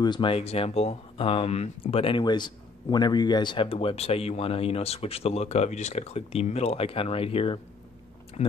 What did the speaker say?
Is my example. But anyways, whenever you guys have the website you want to, switch the look of, you just got to click the middle icon right here. And then